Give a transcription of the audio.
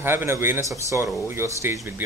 Have an awareness of sorrow, your stage will be.